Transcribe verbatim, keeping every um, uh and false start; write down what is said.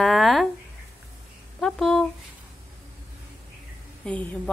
Babu.